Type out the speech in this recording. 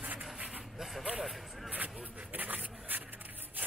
Là, ça va, là.